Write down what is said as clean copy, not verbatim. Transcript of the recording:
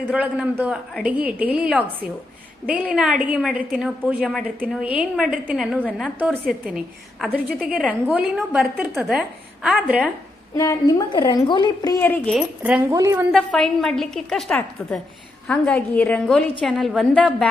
ಇದ್ರೊಳಗೆ ನಮ್ಮದು ಅಡುಗೆ ಡೈಲಿ ಲಾಗ್ಸ್ ಇವು. ಡೈಲಿ ನಾ ಅಡುಗೆ ಮಾಡಿರ್ತೀನೋ, ಪೂಜೆ ಮಾಡಿರ್ತೀನೋ, ಏನು ಮಾಡಿರ್ತೀನಿ ಅನ್ನೋದನ್ನು ತೋರಿಸಿರ್ತೀನಿ. ಅದ್ರ ಜೊತೆಗೆ ರಂಗೋಲಿನೂ ಬರ್ತಿರ್ತದೆ. ಆದ್ರೆ ನಿಮಗೆ ರಂಗೋಲಿ ಪ್ರಿಯರಿಗೆ ರಂಗೋಲಿ ಒಂದ ಫೈಂಡ್ ಮಾಡಲಿಕ್ಕೆ ಕಷ್ಟ ಆಗ್ತದೆ. ಹಾಗಾಗಿ ರಂಗೋಲಿ ಚಾನಲ್ ಒಂದ.